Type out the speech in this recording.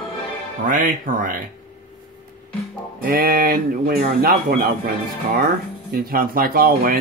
Hooray, hooray. And we are not going to upgrade this car, because like always,